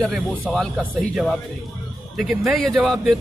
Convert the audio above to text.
रहे वो सवाल का सही जवाब देंगे, लेकिन मैं ये जवाब देता।